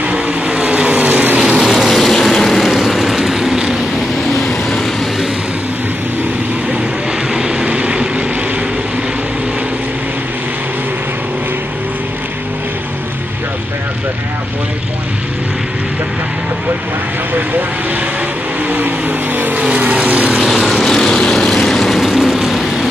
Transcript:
Just past the halfway point. Coming up to complete lap number 4.